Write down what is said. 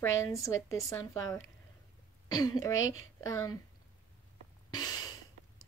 Friends with this sunflower, right?